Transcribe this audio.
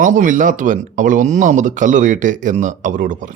പാപമില്ലാത്തവൻ അവളെ ഒന്നാമത് കല്ലെറിയട്ടെ എന്ന് അവരോട് പറഞ്ഞു.